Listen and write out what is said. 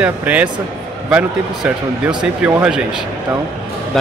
Tenha pressa, vai no tempo certo. Deus sempre honra a gente. Então,